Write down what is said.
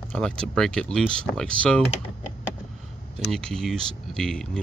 I like to break it loose like so. Then you can use the needle.